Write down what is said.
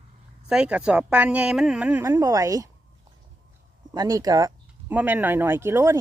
ใส่กระสอบปานใหญ่มันบ่ไหว มันนี่ก็บ่แม่นหน่อยๆกิโลนี่